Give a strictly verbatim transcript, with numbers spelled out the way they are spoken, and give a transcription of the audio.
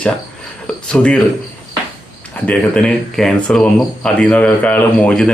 സുധീർ, അദ്ദേഹത്തിന് ക്യാൻസർ വന്നു. അതിൽ നിന്നൊക്കെ അയാൾ മോചിതൻ.